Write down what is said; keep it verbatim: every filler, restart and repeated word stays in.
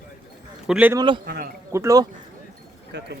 कुठले आहेत म्हणलो? कुठलो?